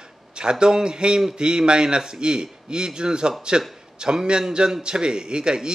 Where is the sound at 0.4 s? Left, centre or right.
Right.